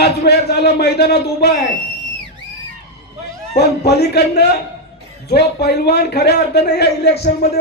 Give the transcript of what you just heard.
वेळ झाला मैदानात उभा आहे, पण पलीकडनं जो पैलवान खऱ्या अर्थाने या इलेक्शन मध्ये.